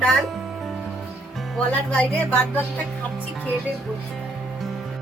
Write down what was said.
ডাল বলার বাইরে, বাদ বাকিটা খাচ্ছি, খেয়ে দিয়ে বলছি।